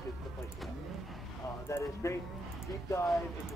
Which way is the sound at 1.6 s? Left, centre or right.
Left.